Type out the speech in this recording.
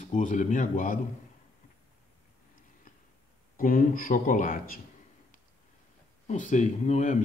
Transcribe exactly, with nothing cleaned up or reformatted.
Viscoso, ele é bem aguado, com chocolate. Não sei, não é a minha.